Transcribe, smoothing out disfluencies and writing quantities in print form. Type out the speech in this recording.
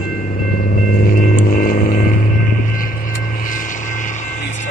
Please.